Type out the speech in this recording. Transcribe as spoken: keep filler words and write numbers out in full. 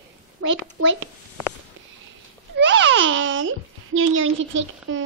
Wipe, wipe. Then you're going to take